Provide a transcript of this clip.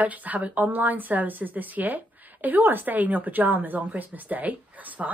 Churches are having online services this year. If you want to stay in your pyjamas on Christmas Day, that's fine.